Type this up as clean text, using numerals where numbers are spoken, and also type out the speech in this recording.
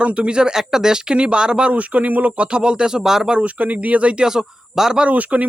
কারণ তুমি যে একটা দেশকে নিয়ে বারবার উস্কানিমূলক কথা বলতে আসো, বারবার উস্কানি দিয়ে যাইতে আসো, বারবার উস্কানি।